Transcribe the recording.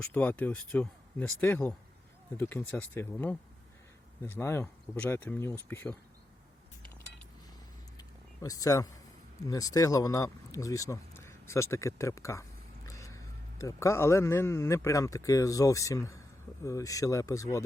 Куштувати ось цю не стиглу, не до кінця стиглу. Ну, не знаю, побажайте мені успіхів. Ось ця не стигла, вона, звісно, все ж таки терпка. Терпка, але не прям таки зовсім щелепи зводить.